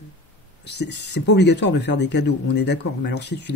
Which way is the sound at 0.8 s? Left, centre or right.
Left.